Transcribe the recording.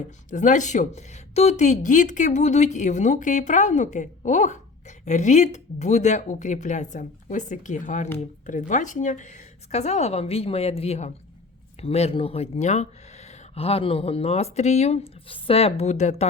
Значить що? Тут і дітки будуть, і внуки, і правнуки. Ох, рід буде укріплятися. Ось які гарні передбачення. Сказала вам відьма Ядвіга. Мирного дня, гарного настрою. Все буде так.